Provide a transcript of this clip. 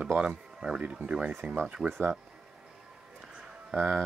The bottom, I really didn't do anything much with that.